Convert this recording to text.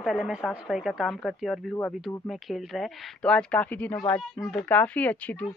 पहले मैं साफ़ सफाई का काम करती हूँ और बिहू अभी धूप में खेल रहा है। तो आज काफ़ी दिनों बाद काफ़ी अच्छी धूप।